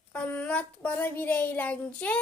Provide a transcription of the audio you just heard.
Anlat bana bir eğlence.